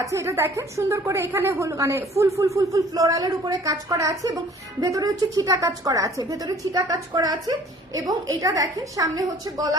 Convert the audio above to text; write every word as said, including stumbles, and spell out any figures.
আছে। এটা দেখেন, সুন্দর করে এখানে হলো মানে ফুল ফুল ফুল ফুল ফ্লোরালের উপরে কাজ করা আছে এবং ভেতরে হচ্ছে ছিটা কাজ করা আছে, ভেতরে ছিটা কাজ করা আছে। এবং এটা দেখেন, সামনে হচ্ছে গলা।